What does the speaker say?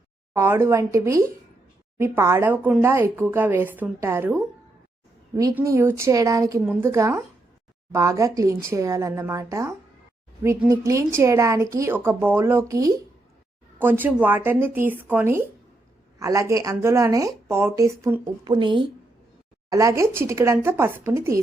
పాడు వంటివి ఇవి పాడవకుండా ఎక్కువగా వేస్తుంటారు. వీటిని యూజ్ చేయడానికి ముందుగా బాగా క్లీన్ చేయాలన్నమాట. వీటిని క్లీన్ చేయడానికి ఒక బౌల్లోకి కొంచెం వాటర్ని తీసుకొని అలాగే అందులోనే పావు టీ స్పూన్ ఉప్పుని, అలాగే చిటికెడంత పసుపుని.